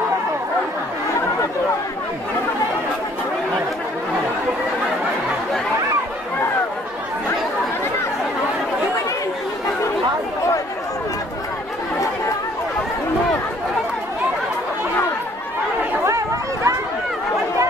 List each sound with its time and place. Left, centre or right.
16.0 s chatter: right